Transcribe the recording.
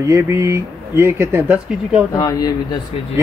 ये भी, ये कितने 10 kg का होता है? हाँ, ये भी 10 kg।